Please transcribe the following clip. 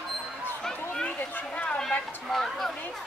She told me that she would come back tomorrow evening.